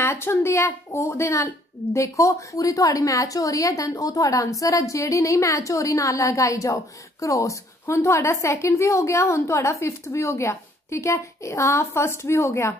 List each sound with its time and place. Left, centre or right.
0.0 s speech: left